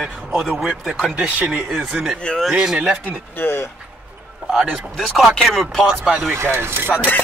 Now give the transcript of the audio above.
Or the whip, the condition it is, isn't it? Yeah, yeah, in it, left in it. Yeah. This car came with parts, by the way, guys. It's like